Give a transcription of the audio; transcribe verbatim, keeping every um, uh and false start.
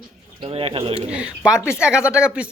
তবে এক হাজার করে। পার পিস এক হাজার টাকা পিস।